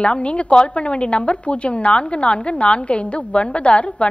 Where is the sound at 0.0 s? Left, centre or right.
Left.